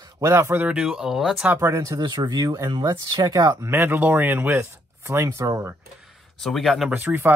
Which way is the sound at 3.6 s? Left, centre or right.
Right.